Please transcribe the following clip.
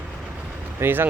อันนี้